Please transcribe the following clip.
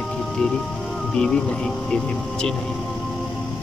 कि तेरी बीवी नहीं, तेरे बच्चे नहीं।